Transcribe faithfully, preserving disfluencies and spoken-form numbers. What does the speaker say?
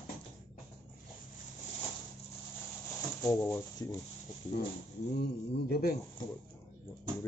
Oh, bawah kecil ni. Okey. Hmm. Ini ini jobeng. Buat buat.